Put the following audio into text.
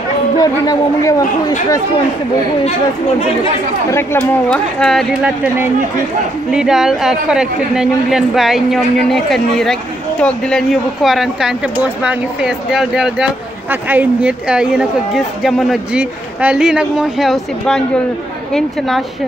Góor bi nag moom mu ngi wax "Who is responsible, who is responsible?" Rek la moo wax, di laajte ne ñiti lii daal correct ne ñu ngi leen bàyyi ñoom ñu nekk nii rek toog di leen yóbbu quarantine, te boos baa ngi fees del del del ak ay nit. Yéen a ko gis jamono ji. Lii nag moo xew si Banjul International.